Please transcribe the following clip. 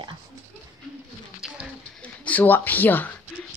So up here.